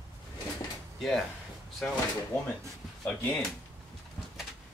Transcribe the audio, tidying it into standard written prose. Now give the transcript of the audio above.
Yeah, sound like a woman again.